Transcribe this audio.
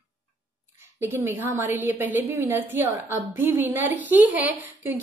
लेकिन मेघा हमारे लिए पहले भी विनर थी और अब भी विनर ही है, क्योंकि।